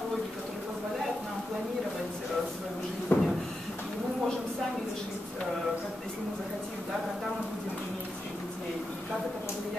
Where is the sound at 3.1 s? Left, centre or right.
Left.